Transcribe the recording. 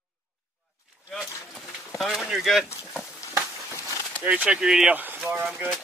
Yep. Tell me when you're good. Gary, check your radio. Laura, I'm good.